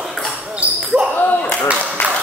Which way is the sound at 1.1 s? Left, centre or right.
Left.